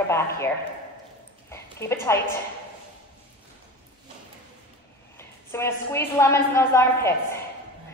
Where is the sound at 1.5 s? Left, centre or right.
Centre.